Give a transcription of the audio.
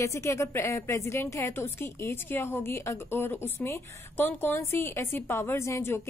जैसे कि अगर प्रेसिडेंट है तो उसकी एज क्या होगी और उसमें कौन कौन सी ऐसी पावर्स हैं जो कि।